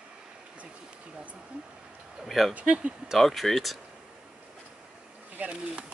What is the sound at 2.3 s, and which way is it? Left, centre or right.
Speech, centre.